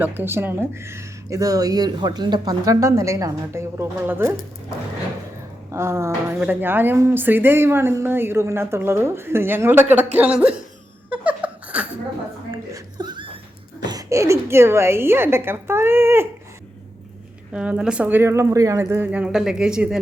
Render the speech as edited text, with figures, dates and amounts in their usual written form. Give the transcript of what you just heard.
ലൊക്കേഷനാണ് ഇത്. ഈ ഹോട്ടലിന്റെ 12-ാം നിലയിലാണ് കേട്ടോ ഈ റൂമുള്ളത്. ഇവിടെ ഞാനും ശ്രീദേവിയുമാണ് ഇന്ന് ഈ റൂമിനകത്തുള്ളത്. ഞങ്ങളുടെ കിടക്കയാണിത്. എനിക്ക് വയ്യ എന്റെ കർത്താവേ. നല്ല സൗകര്യമുള്ള മുറിയാണിത്. ഞങ്ങളുടെ ലഗേജ് ഇത്.